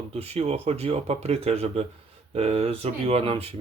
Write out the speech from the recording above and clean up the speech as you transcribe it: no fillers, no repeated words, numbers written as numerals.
Poddusiło. Chodzi o paprykę, żeby zrobiła nam się.